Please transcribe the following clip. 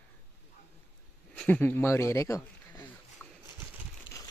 मौरी हेरेको?